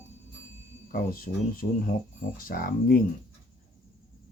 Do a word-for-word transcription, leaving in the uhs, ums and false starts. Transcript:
เก้าศูนย์ศูนย์หกหกสามวิ่ง